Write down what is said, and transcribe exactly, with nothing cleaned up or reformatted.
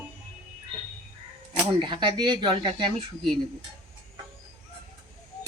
এখন ঢাকা দিয়ে জলটাকে আমি শুকিয়ে নেব।